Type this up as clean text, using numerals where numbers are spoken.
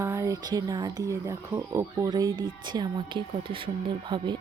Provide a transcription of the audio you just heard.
রেখে না দিয়ে দেখো ও পরেই দিচ্ছে আমাকে কত সুন্দরভাবে।